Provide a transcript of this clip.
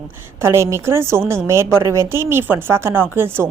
ทะเลมีคลื่นสูง 1 เมตร บริเวณที่มีฝนฟ้าคะนองคลื่นสูง